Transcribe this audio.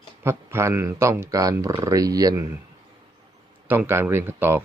พักพันธ์ต้องการเรียนต่อ